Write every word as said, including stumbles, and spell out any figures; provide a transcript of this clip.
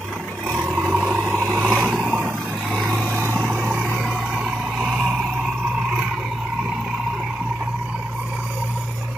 (no speech)